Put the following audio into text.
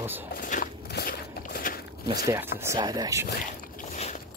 I'm gonna stay off to the side, actually.